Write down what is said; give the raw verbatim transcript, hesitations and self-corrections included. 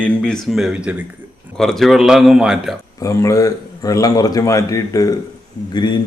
Green പീസും വേവിച്ചെടുക്കുക. കുറച്ച് വെള്ളം അങ്ങ് മാറ്റാം. നമ്മൾ വെള്ളം കുറച്ച് മാറ്റിയിട്ട് ഗ്രീൻ.